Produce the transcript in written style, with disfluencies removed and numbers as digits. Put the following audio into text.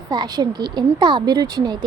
ఫ్యాషన్కి ఎంత అభిరుచిని అయితే.